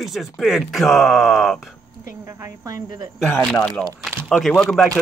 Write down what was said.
Reese's Big Cup. Didn't go how you planned, did it? Not at all. Okay, welcome back to